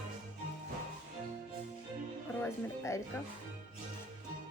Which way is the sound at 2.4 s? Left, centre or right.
Centre.